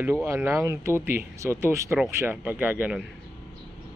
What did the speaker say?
Haluan ng 2T. So 2 stroke siya pagka ganun.